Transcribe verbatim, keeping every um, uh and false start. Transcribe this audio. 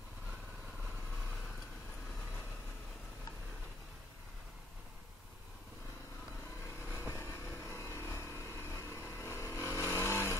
(no speech)